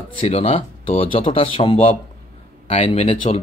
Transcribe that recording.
ছিল না। তো যতটা সম্ভব আইন মেনে চলবে।